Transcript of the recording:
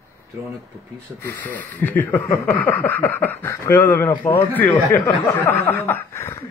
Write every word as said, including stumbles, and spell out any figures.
Treba neko potpisati te sate. Pa ja da bi naplatio.